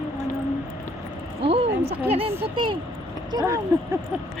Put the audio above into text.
Oh, sakyanan ko, te. Picturean.